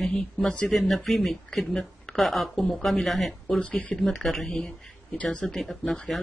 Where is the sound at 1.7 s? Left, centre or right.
Centre.